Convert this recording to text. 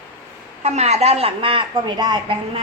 ถ้ามาด้านหลังมากก็ไม่ได้ไปข้างหน้า